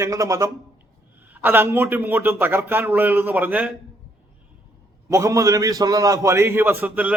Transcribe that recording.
ഞങ്ങളുടെ മതം, അത് അങ്ങോട്ടും ഇങ്ങോട്ടും തകർക്കാനുള്ളതെന്ന് പറഞ്ഞ് മുഹമ്മദ് നബി സല്ലല്ലാഹു അലൈഹി